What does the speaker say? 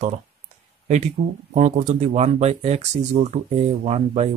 ଏଇଠିକୁ କ'ଣ କରୁଛନ୍ତି? 1 by x is to a 1 by.